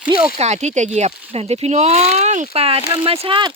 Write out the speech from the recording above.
มีโอกาสที่จะเหยียบนั่นเด้อพี่น้อง ป่าธรรมชาติ